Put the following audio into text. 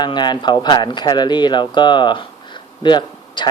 ลังงานเผาผลาญแคลอรี่เราก็ เลือกใช้